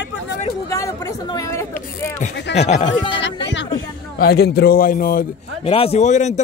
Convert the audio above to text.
Por no haber jugado, por eso no voy a ver estos videos. Ay, que entró, ay, no. Mira, si vos hubieras entrado.